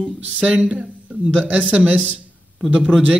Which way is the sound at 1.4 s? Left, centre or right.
Right.